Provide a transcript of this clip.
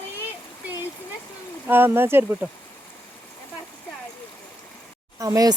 ആ, എന്നാ ചെരുപ്പിട്ടോ. അമ്മ.